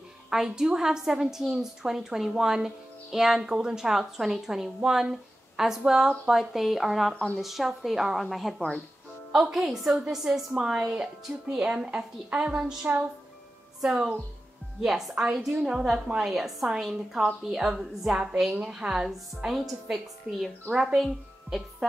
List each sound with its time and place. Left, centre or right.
0.3 s a woman's voice: centre
14.8 s a woman's voice: centre